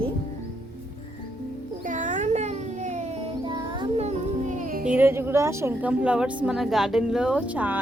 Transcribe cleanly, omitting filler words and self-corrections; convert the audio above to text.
ఈరోజు కూడా శంఖం ఫ్లవర్స్ మన గార్డెన్లో చాలా.